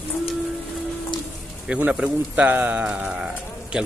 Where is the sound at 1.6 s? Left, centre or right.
Centre.